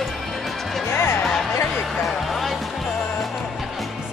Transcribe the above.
Yeah, there you go.